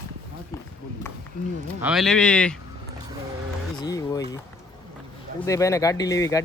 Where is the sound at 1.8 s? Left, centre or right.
Centre.